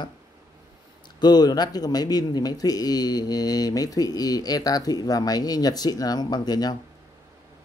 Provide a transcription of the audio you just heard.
Cơ nó đắt chứ còn máy pin thì máy Thụy Eta Thụy và máy Nhật xịn là nó bằng tiền nhau.